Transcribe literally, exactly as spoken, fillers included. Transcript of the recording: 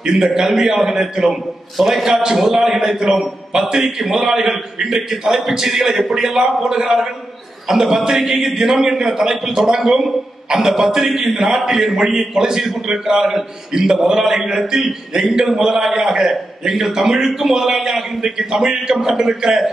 இந்த கல்வியாளர்களிடத்திலும் தொலைக்காட்சி முதலாளிகளிடத்திலும் பத்திரிகை முதலாளிகள் இன்றைக்கு தலைப்புச் செய்திகளை எப்படியெல்லாம் போடுகிறார்கள். அந்த பத்திரிகைக்கு தினம் என்கிற தலைப்பில் தொடங்கும் அந்த பத்திரிகை இந்த நாட்டில் என் மொழியை கொலை செய்து கொண்டிருக்கிறார்கள். இந்த முதலாளிகளிடத்தில் எங்கள் முதலாளியாக, எங்கள் தமிழுக்கும் முதலாளியாக இன்றைக்கு தமிழ் இயக்கம் கண்டிருக்கிற.